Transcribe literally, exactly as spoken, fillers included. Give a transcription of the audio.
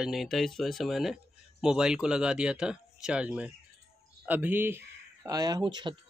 नहीं था, इस वजह से मैंने मोबाइल को लगा दिया था चार्ज में। अभी आया हूँ छत।